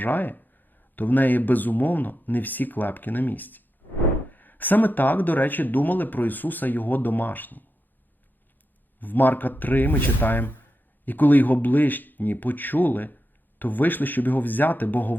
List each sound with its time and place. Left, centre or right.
0.0 s speech: left
9.0 s speech: left